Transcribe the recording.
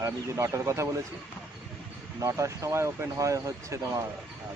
আমি যে 9টার কথা বলেছি, 9টার সময় ওপেন হয় হচ্ছে তোমার।